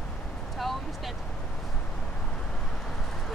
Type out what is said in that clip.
Ciao, mistet.